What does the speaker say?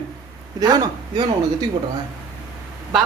இது வேணும், இது வேணும் உனக்கு, தூக்கி போட்டுறேன்.